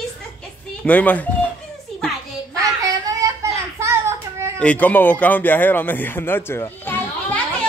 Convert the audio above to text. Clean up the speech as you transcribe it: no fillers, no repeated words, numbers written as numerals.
Que sí. No hay más. Sí, vaya, Que yo no había esperanzado que me iban a ¿Y cómo buscas un viajero a medianoche, va? Y al final.